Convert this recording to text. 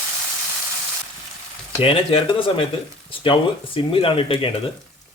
ചേന ചേർക്കുന്ന സമയത്ത് സ്റ്റൗ സിമ്മിലാണ് ഇട്ടേക്കേണ്ടത്.